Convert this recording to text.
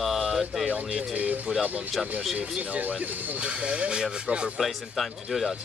They only to put up on championships, you know, when you have a proper place and time to do that.